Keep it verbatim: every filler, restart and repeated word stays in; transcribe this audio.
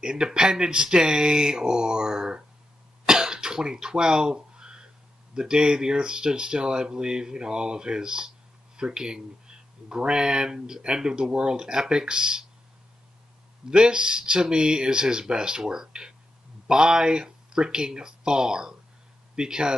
Independence Day or twenty twelve, The Day the Earth Stood Still, I believe, you know, all of his freaking grand end of the world epics. This, to me, is his best work. By freaking far. Because